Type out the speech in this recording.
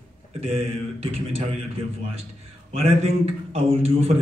The documentary that we have watched. What I think I will do for the